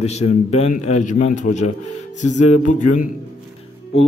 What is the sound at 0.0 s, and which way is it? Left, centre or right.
A man's voice, left.